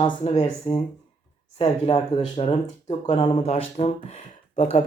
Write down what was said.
Şansını versin. Sevgili arkadaşlarım, TikTok kanalımı da açtım. Bakabilirsiniz.